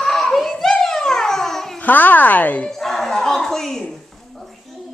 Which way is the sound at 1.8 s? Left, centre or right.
Left.